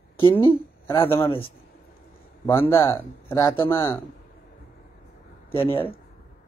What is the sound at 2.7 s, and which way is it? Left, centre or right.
Speech, centre.